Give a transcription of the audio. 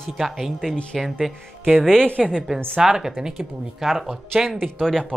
E inteligente, que dejes de pensar que tenés que publicar 80 historias por